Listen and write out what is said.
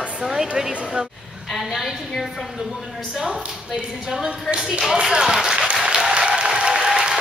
Outside, ready to come. And now you can hear from the woman herself, ladies and gentlemen, Kirstie Allsopp.